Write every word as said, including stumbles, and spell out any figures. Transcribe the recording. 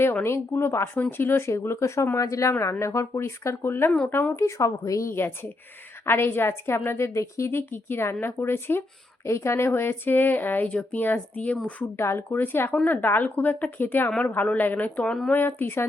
অনেকগুলো বাসন ছিল, সেগুলোকে সব মাজলাম, রান্নাঘর পরিষ্কার করলাম, মোটামুটি সব হয়েই গেছে। আর এই যে আজকে আপনাদের দেখিয়ে দিই কী কী রান্না করেছি। এইখানে হয়েছে এই যে পেঁয়াজ দিয়ে মুসুর ডাল করেছি। এখন না ডাল খুব একটা খেতে আমার ভালো লাগে না, ওই তন্ময় আর তিশান।